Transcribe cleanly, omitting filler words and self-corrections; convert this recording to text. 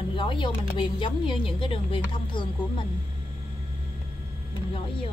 Mình gói vô mình viền giống như những cái đường viền thông thường của mình. Mình gói vô.